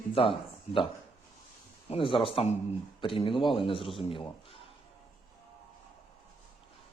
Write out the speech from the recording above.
Да. Вони зараз там перейменували, незрозуміло.